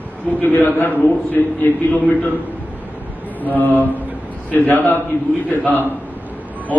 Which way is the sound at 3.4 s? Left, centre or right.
Left.